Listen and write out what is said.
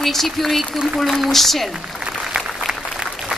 Municipiului Câmpulung Muscel.